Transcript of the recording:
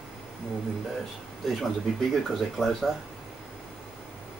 More windows. These ones are a bit bigger because they're closer.